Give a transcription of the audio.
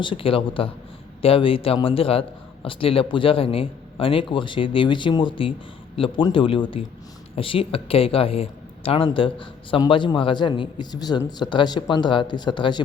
केला होता. त्यावेळी त्या मंदिरात असलेल्या पुजाऱ्याने अनेक वर्षे देवीची मूर्ती लपवून ठेवली होती, अशी आख्यायिका आहे. त्यानंतर संभाजी महाराजांनी इसवी सन 1715 ते 1700.